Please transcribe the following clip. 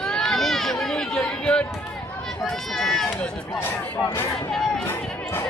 We need you, we need you. You good?